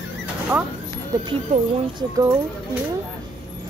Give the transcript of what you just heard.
Up, the people want to go here.